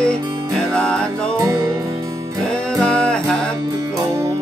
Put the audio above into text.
And I know that I have to go.